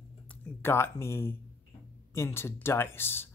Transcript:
got me into dice.